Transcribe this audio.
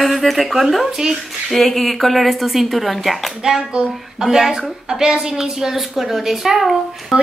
¿Es de taekwondo? Sí. ¿Y de qué color es tu cinturón ya? Blanco. ¿Blanco? Apenas inició los colores. Chao.